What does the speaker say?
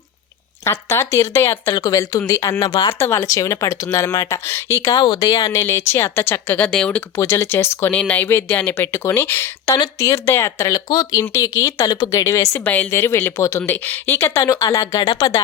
అత్త తీర్థయాత్రలకు వెళ్తుంది అన్న వార్త వాళ్ళ చెవిన పడుతుందన్నమాట. ఇక ఉదయాన్నే లేచి అత్త చక్కగా దేవుడికి పూజలు చేసుకొని నైవేద్యాన్ని పెట్టుకొని తను తీర్థయాత్రలకు ఇంటికి తలుపు గడివేసి బయలుదేరి వెళ్ళిపోతుంది. ఇక తను అలా గడప.